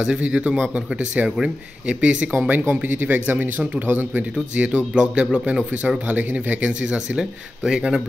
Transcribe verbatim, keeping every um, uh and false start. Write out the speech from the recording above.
আজিৰ ভিডিঅ'টো মই আপোনালোকৰ সৈতে share Karim A P S C Combined Competitive Examination two thousand twenty টুত যিহেতু ব্লক ডেভেলপমেণ্ট অফিচাৰৰ ভালেখিনি ভেকেঞ্চিজ আছিলে, তো সেইকাৰণে।